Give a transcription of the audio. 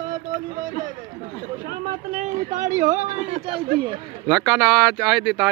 خوشامد نہیں، تاڑی ہووݨی چاہیدی ہے۔ لکا ناچ اڄ دی تاریخ۔